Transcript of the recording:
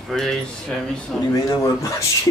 Please get me some. What do you mean they weren't mushy?